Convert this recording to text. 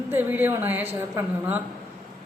இந்த வீடியோவை நான் ஏன் ஷேர் பண்ணுறேன்னா,